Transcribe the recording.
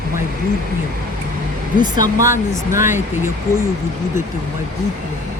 Майбутнім. Ви сама не знаєте, якою ви будете в майбутньому.